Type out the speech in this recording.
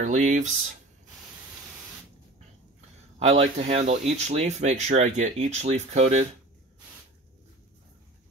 Leaves. I like to handle each leaf, make sure I get each leaf coated.